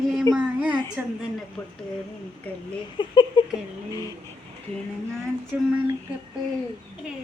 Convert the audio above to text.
മായ ചന്ദന പൊട്ട് നിനക്കല്ലേ കല്ലേ കിണങ്ങാൻ ചുമ്മനക്കപ്പ്.